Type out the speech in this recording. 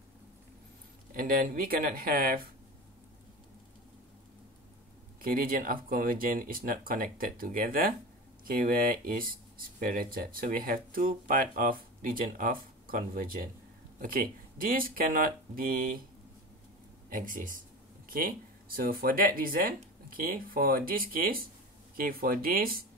And then we cannot have, okay, region of convergence is not connected together, okay, where is separated. So we have two part of region of convergence. Okay, this cannot be exist. Okay, so for that reason, okay, for this case, okay, for this